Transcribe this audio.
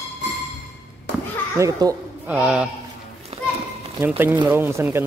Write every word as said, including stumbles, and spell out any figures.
នេះកន្ទក់អឺខ្ញុំទិញរោងម៉ាស៊ីនកិន។